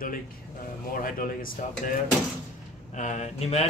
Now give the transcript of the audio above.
More hydraulic stuff there. Pneumatic.